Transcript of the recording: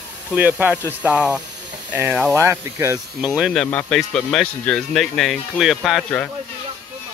Cleopatra style. And I laugh because Melinda, my Facebook Messenger, is nicknamed Cleopatra.